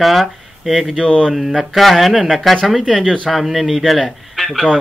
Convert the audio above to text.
का एक जो नक्का है ना, नक्का समझते हैं, जो सामने नीडल है।